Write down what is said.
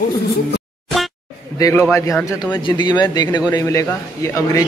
देख लो भाई ध्यान से, तुम्हें जिंदगी में देखने को नहीं मिलेगा ये अंग्रेज।